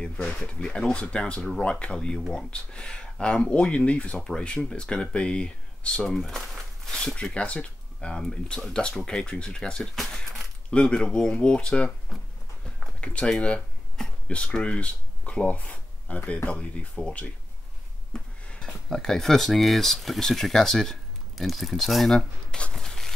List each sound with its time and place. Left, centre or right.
0.7 s speech: left
6.1 s speech: centre
7.2 s speech: left; by 10.2 s centre
10.7 s speech: left
12.1 s speech: centre
13.0 s speech: left
18.1 s a sound: centre
18.9 s speech: centre
22.5 s a sound: centre